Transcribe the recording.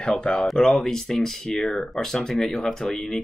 help out. But all of these things here are something that you'll have to uniquely